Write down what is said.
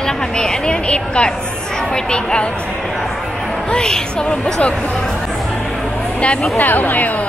Lang kami. Ano yun? 8 cuts for takeout. Ay, sobrang busog. Daming tao ngayon.